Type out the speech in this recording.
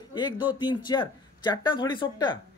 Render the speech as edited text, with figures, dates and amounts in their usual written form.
ଏକ, ଦୁଇ, ତିନି, ଚାର, ଚାରଟା ଧଡ଼ି ସପ୍ଟା।